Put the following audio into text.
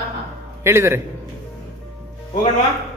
ಹೇಳಿದ್ದಾರೆ. ಹೋಗೋಣವಾ?